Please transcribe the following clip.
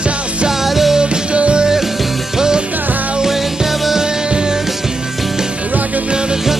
South side of Missouri, hope the highway never ends. Rocking round the country.